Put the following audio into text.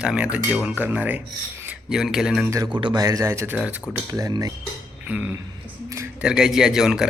आम्ही आता जेवण करणार आहे. जेवण केल्यानंतर कुठं बाहेर जायचं तर आज कुठं प्लॅन नाही. तर काही या जेवण करा.